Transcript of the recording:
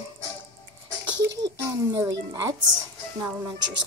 Katie and Millie met in elementary school.